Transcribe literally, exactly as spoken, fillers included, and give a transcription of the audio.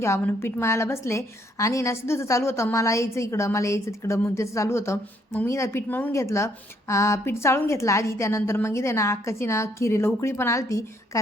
घ्यावं म्हणून पीठ मळायला बसले. आणि ना सिद्धूचं चालू होतं, मला यायचं इकडं, मला यायचं तिकडं, म्हणून त्याचं चालू होतं. मग मी ना पीठ मळून घेतलं, पीठ चाळून घेतलं आधी. त्यानंतर मग इथे ना अक्काची ना खिरीला उकळी पण आलती. कारण.